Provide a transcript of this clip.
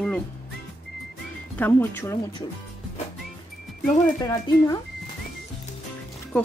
Está muy chulo, muy chulo. Luego de pegatina.